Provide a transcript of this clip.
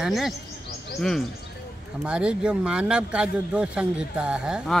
है ना? हमारी जो मानव का जो दो संहिता है।